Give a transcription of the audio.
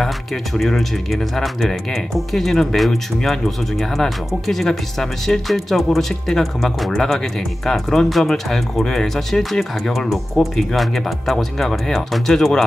함께 주류를 즐기는 사람들에게 코키지는 매우 중요한 요소 중에 하나죠. 코키지가 비싸면 실질적으로 식대가 그만큼 올라가게 되니까 그런 점을 잘 고려해서 실질 가격을 놓고 비교하는 게 맞다고 생각을 해요. 전체적으로.